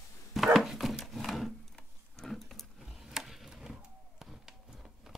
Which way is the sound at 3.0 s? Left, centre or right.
Centre.